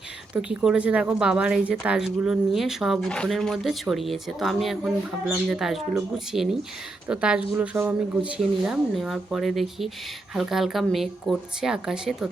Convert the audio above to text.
তো কি করেছে দেখো, বাবার এই যে তাসগুলো নিয়ে সব উঠোনের মধ্যে ছড়িয়েছে। তো আমি এখন ভাবলাম যে তাসগুলো গুছিয়ে নিই। তো তাসগুলো সব আমি গুছিয়ে নিলাম। নেওয়ার পরে দেখি হালকা হালকা মেঘ করছে আকাশে। তো।